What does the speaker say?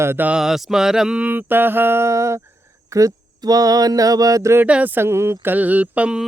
ಸದಾ ಸ್ಮರಂತಃ ಕೃತ್ವಾ ನವದೃಢಸಂಕಲ್ಪಂ.